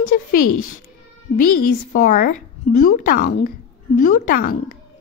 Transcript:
Fish. B is for blue tongue, blue tongue.